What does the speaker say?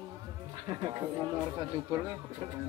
Ngomong ora dobel.